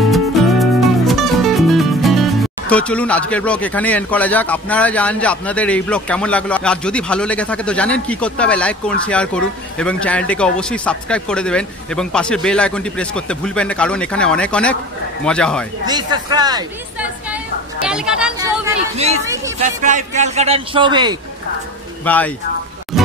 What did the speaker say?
তো চলুন আজকের ব্লগ এখানে এন্ড করা যাক। আপনারা জানেন যে আপনাদের এই ব্লগ কেমন লাগলো, আর যদি ভালো লেগে থাকে তো জানেন কি করতে হবে, লাইক করুন, শেয়ার করুন এবং চ্যানেলটিকে অবশ্যই সাবস্ক্রাইব করে দেবেন এবং পাশের বেল আইকনটি প্রেস করতে ভুলবেন না, কারণ এখানে অনেক অনেক মজা হয়। Please subscribe. Please subscribe Calcuttan Souvik. Please subscribe Calcuttan Souvik. Bye.